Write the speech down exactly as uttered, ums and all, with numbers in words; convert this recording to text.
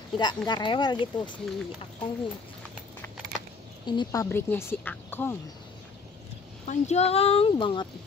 Nggak nggak rewel gitu si Akongnya. Ini pabriknya si Akong. Panjang banget.